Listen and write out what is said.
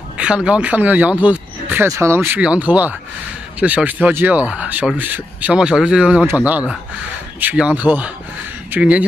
刚看那个羊头太惨了，我们吃个羊头吧。这小石条街啊，小马小时候就这样长大的，吃羊头。这个年轻。